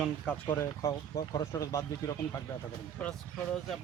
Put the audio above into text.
কাজ করে খরচ টরচ বাদ দিয়ে কীরকম থাকবে আশা করেন? খরচ।